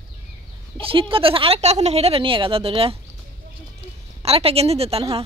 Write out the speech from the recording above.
শীত করতেছে। আরেকটা আছে না, হেটারে নিয়ে গেছা ধরে আরেকটা গেঞ্জি দিতাম। হ্যাঁ।